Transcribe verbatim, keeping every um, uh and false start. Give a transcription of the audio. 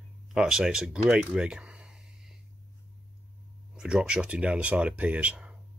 Like I say, it's a great rig for drop shotting down the side of piers.